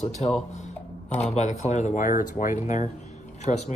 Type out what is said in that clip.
Also tell by the color of the wire, it's white in there. Trust me.